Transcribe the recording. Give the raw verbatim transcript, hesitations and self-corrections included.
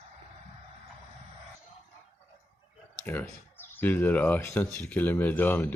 Evet. Birileri ağaçtan silkelemeye devam ediyor.